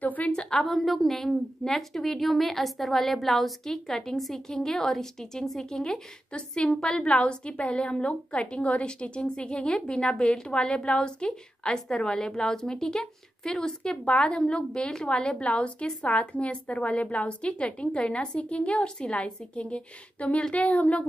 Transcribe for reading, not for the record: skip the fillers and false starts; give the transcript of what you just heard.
तो फ्रेंड्स अब हम लोग नेक्स्ट वीडियो में अस्तर वाले ब्लाउज़ की कटिंग सीखेंगे और स्टिचिंग सीखेंगे। तो सिंपल ब्लाउज़ की पहले हम लोग कटिंग और स्टिचिंग सीखेंगे बिना बेल्ट वाले ब्लाउज़ की, अस्तर वाले ब्लाउज़ में, ठीक है। फिर उसके बाद हम लोग बेल्ट वाले ब्लाउज़ के साथ में अस्तर वाले ब्लाउज़ की कटिंग करना सीखेंगे और सिलाई सीखेंगे। तो मिलते हैं हम लोग।